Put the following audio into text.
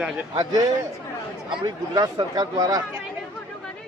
આજે આપણી ગુજરાત સરકાર દ્વારા.